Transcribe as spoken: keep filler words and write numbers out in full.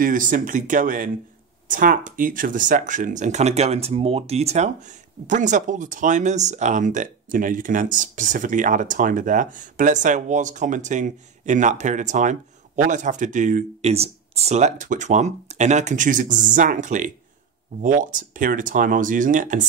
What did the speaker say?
Do is simply go in, tap each of the sections and kind of go into more detail. It brings up all the timers um, that, you know, you can specifically add a timer there. But let's say I was commenting in that period of time. All I'd have to do is select which one, and I can choose exactly what period of time I was using it and